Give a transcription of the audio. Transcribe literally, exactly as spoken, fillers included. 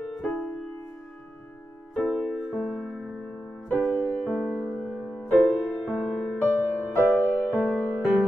(no speech)